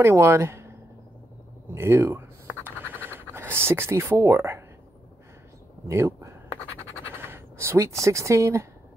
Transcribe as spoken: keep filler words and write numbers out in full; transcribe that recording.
twenty-one. No. sixty-four. Nope. Sweet sixteen.